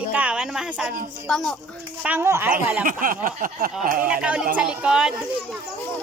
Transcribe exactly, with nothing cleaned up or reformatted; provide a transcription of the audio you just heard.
Ikaw, ano masasabi mo? Pango. Pango? Ay, walang pango. O, pila ka ulit sa likod.